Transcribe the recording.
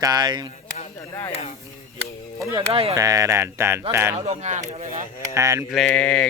ใจ ผมอยากได้ แต่แตนแต่ รักสาวโรงงานอะไรนะ แอนเพลง